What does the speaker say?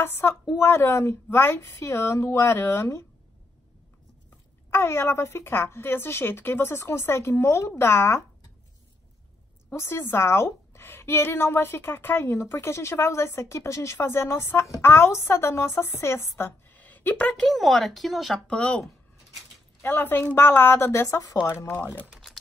Passa o arame, vai enfiando o arame, aí ela vai ficar desse jeito, que aí vocês conseguem moldar o sisal e ele não vai ficar caindo, porque a gente vai usar isso aqui pra gente fazer a nossa alça da nossa cesta. E pra quem mora aqui no Japão, ela vem embalada dessa forma, olha.